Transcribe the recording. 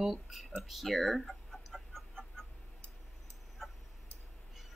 Up here.